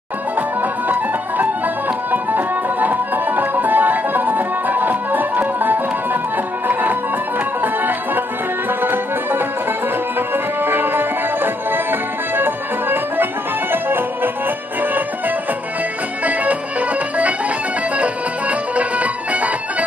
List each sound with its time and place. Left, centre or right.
0.4 s music: right
2.0 s music: right
17.9 s music: right